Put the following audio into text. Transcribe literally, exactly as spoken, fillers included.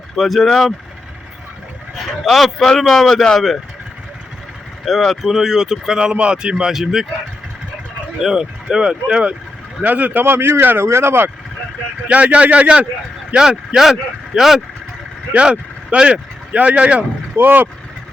Bacanam. Aferin Ahmet abi. Evet, bunu YouTube kanalıma atayım ben şimdi. Evet, evet, evet. Nerede? Tamam, iyi uyana, uyana bak. Gel, gel, gel, gel. Gel, gel, gel. Gel, dayı. Gel, gel, gel. Hop.